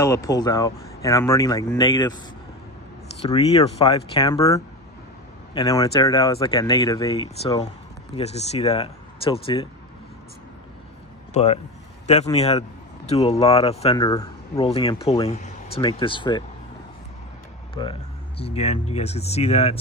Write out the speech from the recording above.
Hella pulled out, and I'm running like -3 or 5 camber, and then when it's aired out, it's like at -8. So you guys can see that tilted, but definitely had to do a lot of fender rolling and pulling to make this fit. But again, you guys can see that.